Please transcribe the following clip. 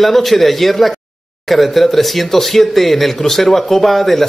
La noche de ayer, la carretera 307 en el crucero Acoba de la